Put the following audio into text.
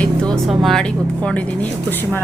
ಇತ್ತು. ಸೊ ಮಾಡಿ ಕುತ್ಕೊಂಡಿದ್ದೀನಿ. ಖುಷಿ.